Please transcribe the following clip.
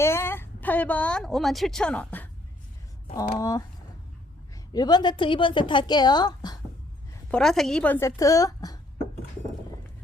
8번 57,000원. 1번 세트, 2번 세트 할게요. 보라색 2번 세트.